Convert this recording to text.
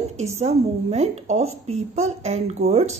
Is the movement of people and goods.